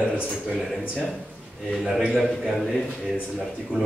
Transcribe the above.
Respecto de la herencia, la regla aplicable es el artículo